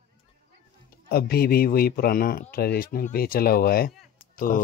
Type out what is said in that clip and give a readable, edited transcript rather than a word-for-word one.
अभी भी वही पुराना ट्रेडिशनल वे चला हुआ है। तो।